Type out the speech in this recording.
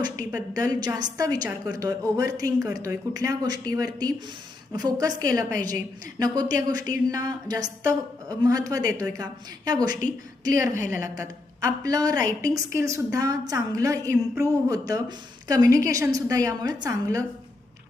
गोष्टीबद्दल जास्त विचार करतोय, ओव्हरथिंक करतोय, कुठल्या गोष्टीवरती फोकस केलं पाहिजे, नको त्या गोष्टींना जास्त महत्त्व देतोय का, ह्या गोष्टी क्लिअर व्हायला लागतात. आपलं रायटिंग स्किलसुद्धा चांगलं इम्प्रूव्ह होतं, कम्युनिकेशनसुद्धा यामुळं चांगलं.